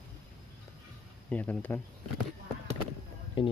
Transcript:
Ini ya teman-teman. Ini.